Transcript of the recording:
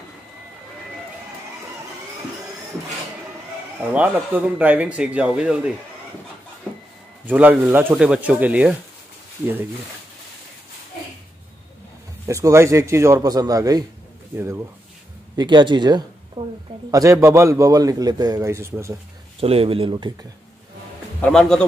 अरमान अब तो तुम ड्राइविंग सीख जाओगे जल्दी। झूला भी मिल रहा छोटे बच्चों के लिए, ये देखिए। इसको गाइस एक चीज़ और पसंद आ गई, ये देखो, ये क्या चीज़ है? अच्छा ये बबल निकलेते हैं गाइस इसमें से। चलो ये भी ले लो, ठीक है। अरमान का तो।